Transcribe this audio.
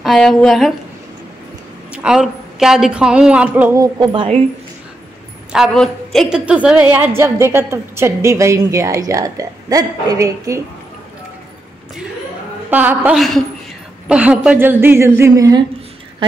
आया हुआ है। और क्या दिखाऊं आप लोगों को भाई, आप एक तो सब यार जब देखा तब चड्डी पहन के आ जाता है। धत तेरे की। पापा पापा जल्दी जल्दी में है।